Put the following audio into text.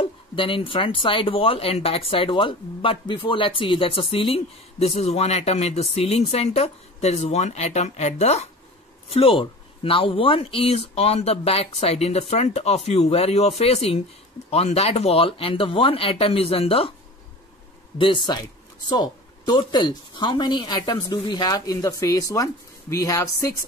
then in front side wall and back side wall. But before, let's see, that's a ceiling. This is one atom at the ceiling center. There is one atom at the floor. Now one is on the back side in the front of you where you are facing on that wall, and the one atom is on the this side. So total, how many atoms do we have in the face one? We have 6.